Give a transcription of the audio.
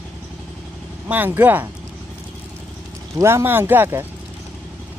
Mangga. Buah mangga, guys.